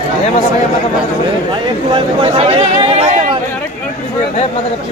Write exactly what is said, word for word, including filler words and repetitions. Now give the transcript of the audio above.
ভাই।